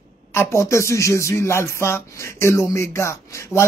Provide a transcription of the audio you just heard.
Apporter sur Jésus l'alpha et l'oméga. Voilà.